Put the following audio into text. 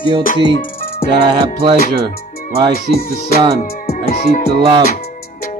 Guilty that I have pleasure, where I seek the sun, I seek the love.